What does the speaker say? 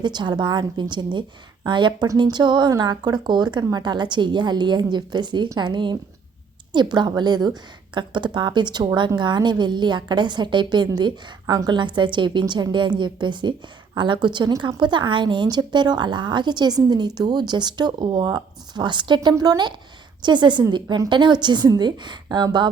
చాలా బాగా అనిపించింది. ఎప్పటి నుంచో నాకు కూడా కోరిక అనమాట అలా చెయ్యాలి అని చెప్పేసి, కానీ ఎప్పుడు అవ్వలేదు. కాకపోతే పాప ఇది చూడంగానే వెళ్ళి అక్కడే సెట్ అయిపోయింది. అంకుల్ నాకు సరే చేయించండి అని చెప్పేసి అలా కూర్చొని, కాకపోతే ఆయన ఏం చెప్పారో అలాగే చేసింది నీతు. జస్ట్ ఫస్ట్ అటెంప్ట్లోనే చేసేసింది, వెంటనే వచ్చేసింది. బాబు.